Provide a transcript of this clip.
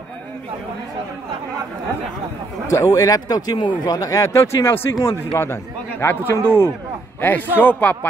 Ele é pro teu time, Jordão. É, teu time é o segundo, Jordão. Vai pro time do... É show, papai.